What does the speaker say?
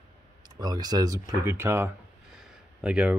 Well, like I said, it's a pretty good car. They go